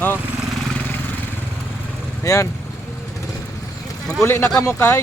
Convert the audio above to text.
Oh. Ayan. Mag-uli na kamo kay.